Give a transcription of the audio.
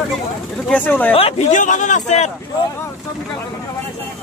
এইটো কেছে ওলাই। वीडियो बनाना।